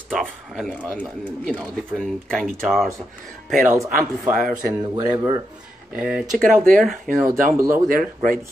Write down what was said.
Stuff and you know, different kind of guitars, pedals, amplifiers, and whatever. Check it out there, you know, down below there, right.